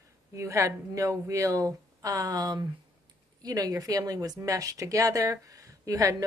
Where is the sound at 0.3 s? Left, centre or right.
Right.